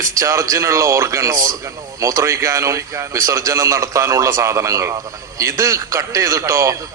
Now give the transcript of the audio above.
ഡിസ്ചാർജിനുള്ള organs, മൂത്രമൊഴിക്കാനും വിസർജനം നടത്താനുള്ള സാധനങ്ങൾ, ഇത് കട്ട് ചെയ്തിട്ടോ.